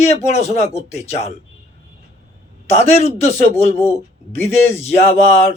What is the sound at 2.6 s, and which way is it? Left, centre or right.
Speech, left.